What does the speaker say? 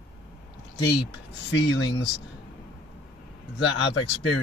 Deep feelings that I've experienced.